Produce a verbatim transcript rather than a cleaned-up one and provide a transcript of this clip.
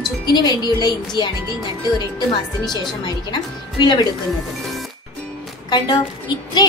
ചുക്കിന് വേണ്ടിയുള്ള ഇഞ്ചിയാണെങ്കിൽ നട്ട് ഒരു എട്ട് മാസത്തിന് ശേഷമായിരിക്കണം വിളവെടുക്കുന്നത്. കണ്ടോ, ഇത്ര.